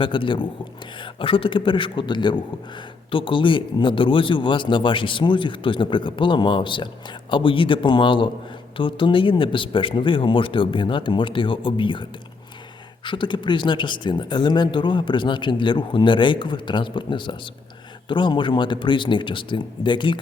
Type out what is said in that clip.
Для руху. А що таке перешкода для руху? То коли на дорозі у вас на вашій смузі хтось, наприклад, поламався або їде помало, то не є небезпечно, ви його можете обігнати, можете його об'їхати. Що таке проїзна частина? Елемент дороги призначений для руху нерейкових транспортних засобів. Дорога може мати проїзних частин декілька.